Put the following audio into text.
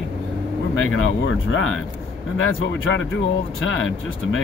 We're making our words rhyme. And that's what we try to do all the time, just to make